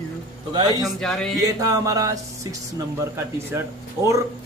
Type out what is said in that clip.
तो गाइस हम जा रहे हैं। ये था हमारा 6 नंबर का टी शर्ट और।